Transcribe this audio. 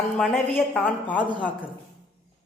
மனைவியை தான் பாதுகாக்கிறது.